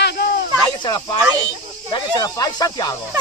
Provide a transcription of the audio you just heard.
Dai che ce la fai, dai che ce la fai, Santiago.